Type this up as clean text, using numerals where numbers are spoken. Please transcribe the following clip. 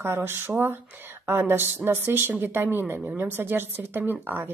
Хорошо насыщен витаминами. В нем содержится витамин А,